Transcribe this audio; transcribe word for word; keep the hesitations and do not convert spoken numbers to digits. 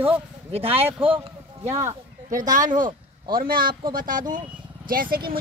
हो, विधायक हो या प्रधान हो। और मैं आपको बता दूं, जैसे कि मुझे।